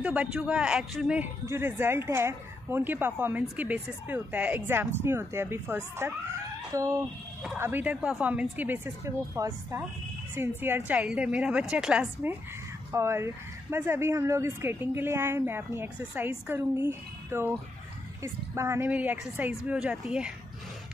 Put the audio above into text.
तो बच्चों का एक्चुअल में जो रिज़ल्ट है वो उनके परफॉर्मेंस के बेसिस पे होता है, एग्ज़ाम्स नहीं होते अभी फर्स्ट तक। तो अभी तक परफॉर्मेंस के बेसिस पे वो फर्स्ट था। सिंसियर चाइल्ड है मेरा बच्चा क्लास में। और बस अभी हम लोग स्केटिंग के लिए आए हैं, मैं अपनी एक्सरसाइज़ करूँगी तो इस बहाने मेरी एक्सरसाइज भी हो जाती है।